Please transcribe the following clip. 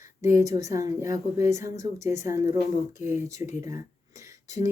네 조상 야곱의 상속재산으로 먹게 해주리라.